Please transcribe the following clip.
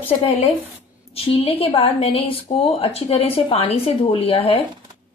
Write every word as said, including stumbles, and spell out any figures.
सबसे पहले छीलने के बाद मैंने इसको अच्छी तरह से पानी से धो लिया है।